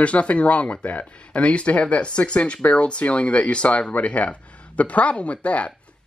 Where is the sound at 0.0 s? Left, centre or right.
Left.